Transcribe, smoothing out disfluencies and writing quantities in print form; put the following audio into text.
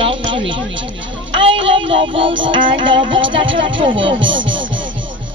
Love to read? I love novels and books that have proverbs.